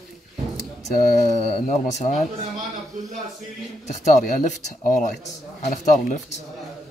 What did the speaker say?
Normal saline، تختار يا left أو right، حنختار left.